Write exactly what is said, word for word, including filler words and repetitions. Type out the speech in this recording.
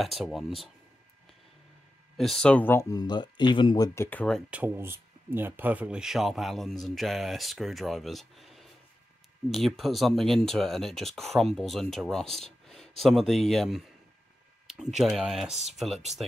Better ones, is so rotten that even with the correct tools, you know, perfectly sharp Allens and J I S screwdrivers, you put something into it and it just crumbles into rust. Some of the um, J I S Phillips things.